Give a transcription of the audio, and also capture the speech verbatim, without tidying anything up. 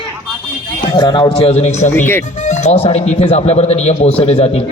रनआउटची अजून एक संधी. विकेट. टॉस आणि तिथेच आपल्यापर्यंत नियम पोहोचवले जातील.